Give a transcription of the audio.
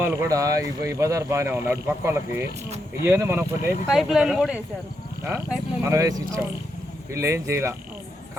వాళ్ళు కూడా ఈ బజార్ బాగానే ఉంది. అటు పక్క వాళ్ళకి ఇవన్నీ మనం కొన్ని పైప్ లైన్ కూడా వేసారు. మనం వేసి ఇచ్చాం, వీళ్ళు ఏం చేయలే.